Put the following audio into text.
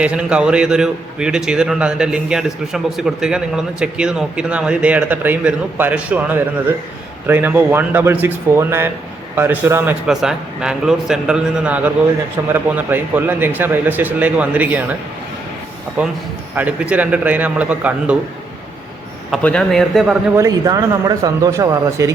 സ്റ്റേഷനും കവർ ചെയ്തൊരു വീഡിയോ ചെയ്തിട്ടുണ്ട്. അതിന്റെ ലിങ്ക് ഞാൻ ഡിസ്ക്രിപ്ഷൻ ബോക്സിൽ കൊടുത്തേക്കാം. നിങ്ങളൊന്ന് ചെക്ക് ചെയ്ത് നോക്കിയിരുന്നാൽ മതി. ഇതേ അടുത്ത ട്രെയിൻ വരുന്നു, പരശുവാണ് വരുന്നത്. Train number 16649 Parasuram express ആണ്. മാംഗ്ലൂർ സെൻട്രലിൽ നിന്ന് നാഗർകോവിൽ ജംഗ്ഷൻ വരെ പോകുന്ന ട്രെയിൻ കൊല്ലം ജംഗ്ഷൻ റെയിൽവേ സ്റ്റേഷനിലേക്ക് വന്നിരിക്കുകയാണ്. അപ്പം അടുപ്പിച്ച് രണ്ട് ട്രെയിൻ നമ്മളിപ്പോൾ കണ്ടു. അപ്പോൾ ഞാൻ നേരത്തെ പറഞ്ഞ പോലെ ഇതാണ് നമ്മുടെ സന്തോഷ വാർത്ത. ശരിക്കും.